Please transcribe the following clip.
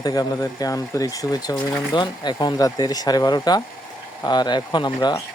থেকে আপনাদেরকে আন্তরিক শুভেচ্ছা অভিনন্দন। এখন রাতের 12:30, আর এখন আমরা